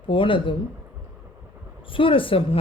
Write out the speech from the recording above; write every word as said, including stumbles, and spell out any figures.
போனதும் சூரசம்ஹாரம்.